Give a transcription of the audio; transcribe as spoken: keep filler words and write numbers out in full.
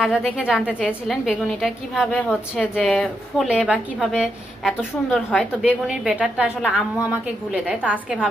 ভাজা দেখে জানতে চেয়েছিলেন বেগুনিটা কিভাবে হচ্ছে যে ফোলে বা কিভাবে এত সুন্দর হয়। তো বেগুনির বেটারটা আসলে আম্মু আমাকে গুলে দেয়। তো আজকে।